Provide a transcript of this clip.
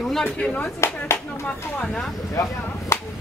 194 stellt sich nochmal vor, ne? Ja.